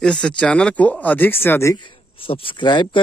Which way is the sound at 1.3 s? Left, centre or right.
Left.